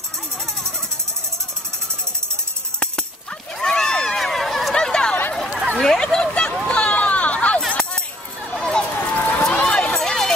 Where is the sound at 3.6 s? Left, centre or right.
Centre.